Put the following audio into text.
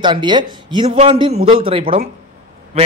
தாண்டிய இவ்வாண்டின் முதல் திரைப்படம்.